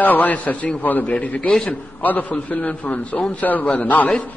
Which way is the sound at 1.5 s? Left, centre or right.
Centre.